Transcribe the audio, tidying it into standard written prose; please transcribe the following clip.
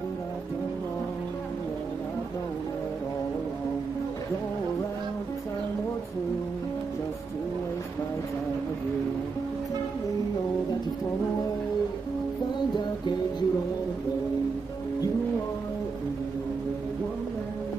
That I've done wrong when I've known it all along. I go around a time or two just to waste my time with you. Tell me all that you've thrown away. Find out games you don't wanna play. You are the only one.